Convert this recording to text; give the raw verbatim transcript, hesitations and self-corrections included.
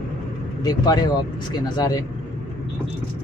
देख पा रहे हो आप इसके नज़ारे।